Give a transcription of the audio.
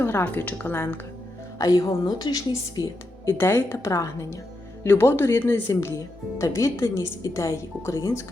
Біографію Чикаленка, а його внутрішній світ, ідеї та прагнення, любов до рідної землі та відданість ідеї української.